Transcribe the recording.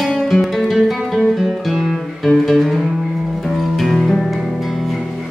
(no speech)